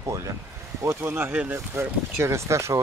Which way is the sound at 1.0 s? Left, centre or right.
Right.